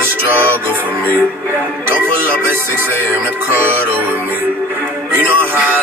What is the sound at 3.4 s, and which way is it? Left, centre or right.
Music, right.